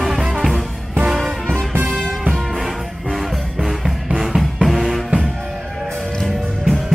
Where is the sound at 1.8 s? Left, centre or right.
Centre.